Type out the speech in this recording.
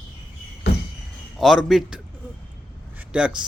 Orbit stacks.